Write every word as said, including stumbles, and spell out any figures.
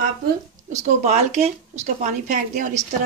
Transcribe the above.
आप उसको उबाल के उसका पानी फेंक दें और इस तरह।